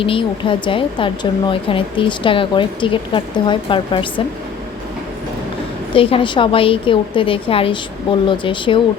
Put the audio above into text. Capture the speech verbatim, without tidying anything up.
দিনেই ওঠা যায়, তার জন্য এখানে তিরিশ টাকা করে টিকিট কাটতে হয় পার পারসন। তো এখানে সবাইকে উঠতে দেখে আরিশ বলল যে সেও।